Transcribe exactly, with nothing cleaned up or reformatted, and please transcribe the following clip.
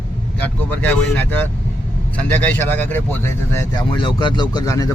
घाटकोपर काय होईल, नाही तर संध्याकाळी शलाकाकडे पोहोचायचंच आहे, त्यामुळे लवकरात लवकर जाण्याचा.